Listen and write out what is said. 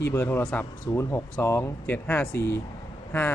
ที่เบอร์โทรศัพท์ 062 754